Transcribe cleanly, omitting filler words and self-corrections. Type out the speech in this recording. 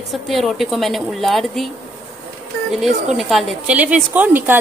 देख सकते हैं रोटी को मैंने उलाट दी। चलिए इसको निकाल लेते, चलिए फिर इसको निकाल।